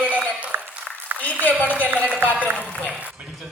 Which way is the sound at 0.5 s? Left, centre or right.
Right.